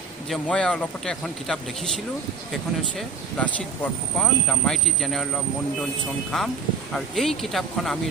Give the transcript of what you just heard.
যে মই অলপতে এখন কিতাপ দেখিছিলোঁ, সেইখন হৈছে Lachit Borphukan, the mighty general of Moidam Chungkham. আৰু এই কিতাপখন আমি।